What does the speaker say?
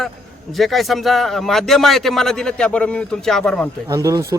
जे काही समजा माध्यम आहे ते मला दिलं, त्याबरोबर मी तुमचे आभार मानतोय. आंदोलन सुरू.